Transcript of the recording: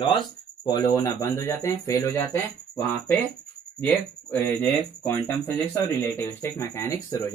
Laws follow होना बंद हो जाते हैं, फेल हो जाते हैं। वहां पे ये क्वांटम फिजिक्स और रिलेटिविस्टिक मैकेनिक्स शुरू हो।